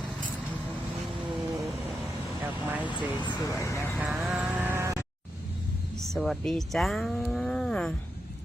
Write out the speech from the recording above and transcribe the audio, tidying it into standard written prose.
ดอกไม้สวยๆนะคะ สวัสดีจ้า